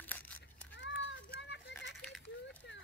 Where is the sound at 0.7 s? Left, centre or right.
Left.